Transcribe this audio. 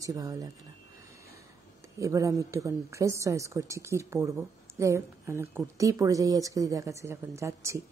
ভালো লাগে না। এবার আমি একটুখানি ড্রেস চয়েস করছি কী পরবো। যাই হোক, আমি কুর্তিই পরে যাই আজকে দিদার কাছে যখন যাচ্ছি।